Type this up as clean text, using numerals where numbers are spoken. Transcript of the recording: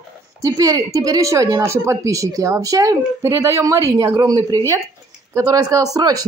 Теперь еще одни наши подписчики. А вообще передаем Марине огромный привет, которая сказала срочно.